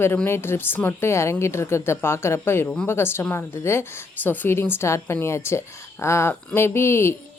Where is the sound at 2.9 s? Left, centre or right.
Left.